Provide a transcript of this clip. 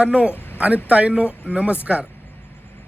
आणि ताईंनो, नमस्कार.